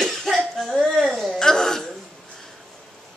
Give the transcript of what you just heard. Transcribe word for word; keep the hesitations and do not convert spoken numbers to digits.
Ugh.